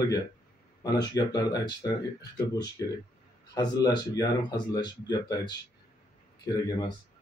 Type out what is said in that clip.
Mana shu gaplarni aytishdan ehtiyot bo'lish kerak. Hazillashib, yarim hazillashib bu gapni aytish kerak emas.